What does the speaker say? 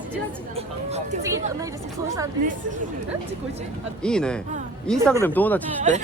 いいね。インスタグラム友達来て。